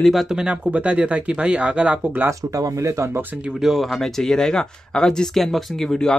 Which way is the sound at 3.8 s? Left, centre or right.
Centre.